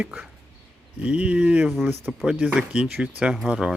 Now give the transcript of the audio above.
І в листопаді закінчується гарантія.